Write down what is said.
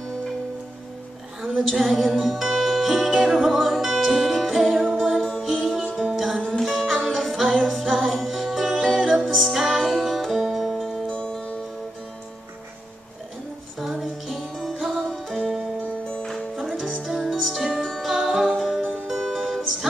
And the dragon, he gave a roar to declare what he'd done. And the firefly, he lit up the sky. And the father came and called from the distance to all. It's time.